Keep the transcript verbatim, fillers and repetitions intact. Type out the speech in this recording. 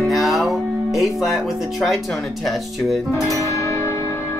Now A flat with a tritone attached to it.